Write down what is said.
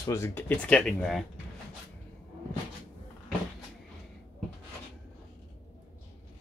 So it's getting there.